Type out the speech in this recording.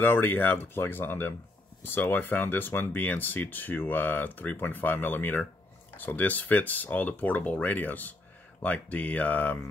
I already have the plugs on them. So I found this one, BNC to 3.5 millimeter. So this fits all the portable radios, like the